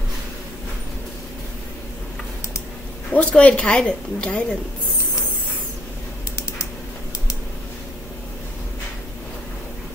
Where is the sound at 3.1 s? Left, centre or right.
Centre.